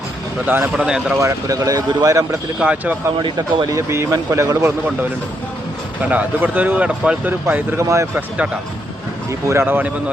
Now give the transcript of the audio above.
പ്രധാനപ്പെട്ട നേന്ത്രവാഴക്കുലകൾ ഗുരുവായൂർ അമ്പലത്തിൽ കാഴ്ച വെക്കാൻ വേണ്ടിയിട്ടൊക്കെ വലിയ ഭീമൻ കൊലകൾ ഇവിടുന്ന് കൊണ്ടുവരുന്നുണ്ട്. കണ്ട, അത് ഇവിടുത്തെ ഒരു എടപ്പാളത്തെ ഒരു പൈതൃകമായ ഫെസ്റ്റാട്ടാ ഈ പൂരാടവാണിഭം എന്ന്.